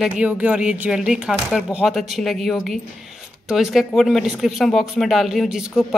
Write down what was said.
लगी होगी और ये ज्वेलरी खासकर बहुत अच्छी लगी होगी। तो इसका कोड मैं डिस्क्रिप्शन बॉक्स में डाल रही हूँ, जिसको।